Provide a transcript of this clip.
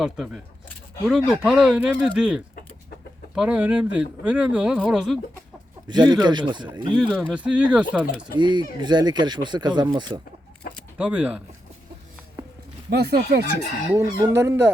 Tabii. Durum bu. Para önemli değil. Para önemli değil. Önemli olan horozun iyi Güzellik yarışması. dövmesi, iyi dövmesi, iyi göstermesi. İyi güzellik yarışması kazanması. Tabii yani. Masraflar çıksın. Bunların da.